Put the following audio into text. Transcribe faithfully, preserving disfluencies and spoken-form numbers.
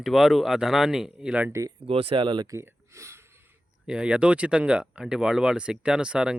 వారు ఆ ధనాన్ని ఇలాంటి గోశాలలకి యథోచితంగా, అంటే వాళ్ళు వాళ్ళ శక్త్యానుసారం.